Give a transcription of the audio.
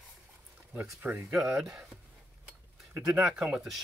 Looks pretty good. It did not come with the